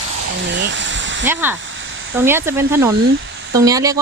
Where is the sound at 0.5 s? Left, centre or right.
Right.